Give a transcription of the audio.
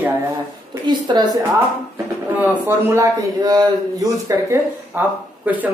आया है। तो इस तरह से आप फॉर्मूला के यूज करके आप क्वेश्चन।